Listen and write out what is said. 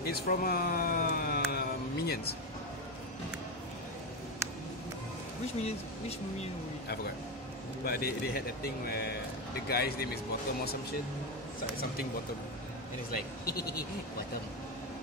It's from Minions. Which Minions? Which Minion movie? I forgot. But they had a thing where the guy's name is Bottom or some shit. Sorry, something Bottom. And it's like, Bottom.